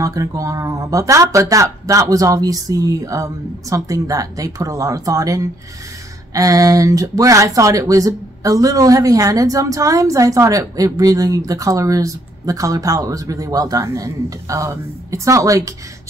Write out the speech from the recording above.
Not going to go on and on about that, but that was obviously something that they put a lot of thought in. And where I thought it was a little heavy-handed sometimes, I thought it really, the color palette was really well done. And it's not like